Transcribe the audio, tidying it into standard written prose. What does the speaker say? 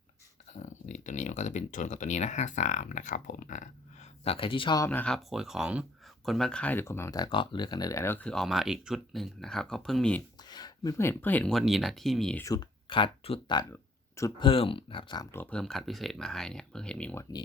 นี่ตัวนี้มันก็จะเป็นชนกับตัวนี้นะ53นะครับผม สำหรับใครที่ชอบนะครับโคยของคนบ้านค่ายหรือคนบางใจก็เลือกกันได้เลยอันนี้ก็คือออกมาอีกชุดหนึ่งนะครับ ก็เพิ่งมี เพิ่งเห็นงวดนี้นะที่มีชุดคัดชุดตัดชุดเพิ่มนะครับ3ตัวเพิ่มคัดพิเศษมาให้เนี่ยเพิ่งเห็นมีงวดนี้